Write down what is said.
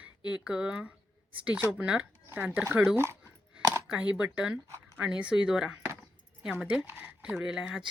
एक stitch opener, त्यानंतर खडू, काही बटन आणि सुईदोरा यामध्ये ठेवलेला आहे. हा.